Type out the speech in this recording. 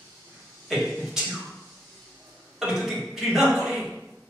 এই ম্যাথিউ, আমি তোকে ঘৃণা করি।